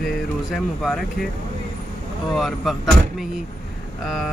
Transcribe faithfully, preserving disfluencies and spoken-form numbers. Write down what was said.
रोज़ा मुबारक है और बगदाद में ही। आ,